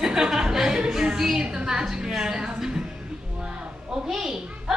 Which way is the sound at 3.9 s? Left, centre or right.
Centre.